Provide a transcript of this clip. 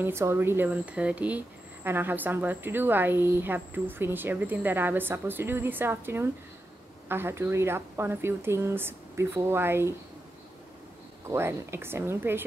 It's already 11:30 and I have some work to do. I have to finish everything that I was supposed to do this afternoon. I have to read up on a few things before I go and examine patients.